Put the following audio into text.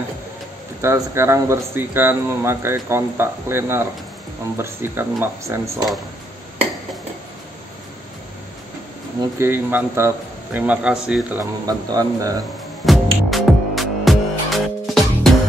Kita sekarang bersihkan memakai kontak cleaner, membersihkan map sensor. Oke, mantap. Terima kasih telah membantu Anda.